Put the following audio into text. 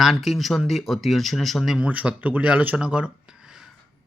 Nanking সন্ধি ও তিয়ানশিনের সন্ধির মূল সত্যগুলি আলোচনা করো।